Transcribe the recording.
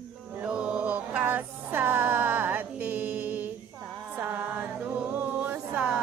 ලෝකස්සාති. සාදු.